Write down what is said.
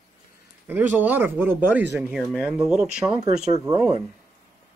And there's a lot of little buddies in here, man. The little chonkers are growing.